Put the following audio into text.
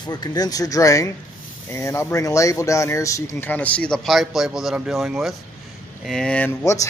For condenser drain, and I'll bring a label down here so you can kind of see the pipe label that I'm dealing with. And what's